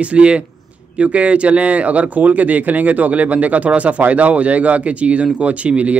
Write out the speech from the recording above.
इसलिए क्योंकि चलें अगर खोल के देख लेंगे तो अगले बंदे का थोड़ा सा फ़ायदा हो जाएगा कि चीज़ उनको अच्छी मिली है।